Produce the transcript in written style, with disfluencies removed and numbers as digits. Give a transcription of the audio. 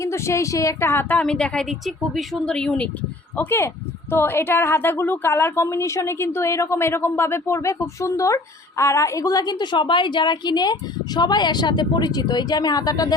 কিন্তু সেই সেই একটা হাতা আমি দেখাই দিচ্ছি, খুবই সুন্দর, ইউনিক। ওকে, তো এটার হাতাগুলো কালার কম্বিনেশনে কিন্তু এরকম এরকমভাবে পড়বে, খুব সুন্দর। আর এগুলা কিন্তু সবাই যারা কিনে সবাই এর সাথে পরিচিত। এই যে আমি হাতাটা।